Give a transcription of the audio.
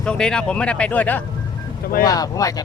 โชคดีนะผมไม่ได้ไปด้วยเด้อ ทำไม เพราะว่าผมว่าจะ